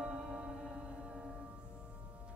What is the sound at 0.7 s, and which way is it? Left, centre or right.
Music, centre.